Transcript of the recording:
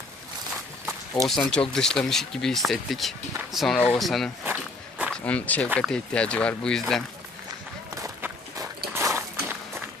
Oğuzhan'ı çok dışlamış gibi hissettik. Sonra Oğuzhan'ın onun şefkate ihtiyacı var bu yüzden.